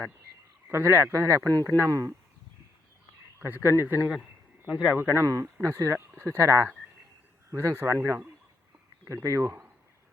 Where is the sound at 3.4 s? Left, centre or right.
Right.